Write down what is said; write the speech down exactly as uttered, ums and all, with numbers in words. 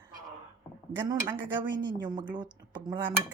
Ganon ang gagawin ninyo magluto pag marami.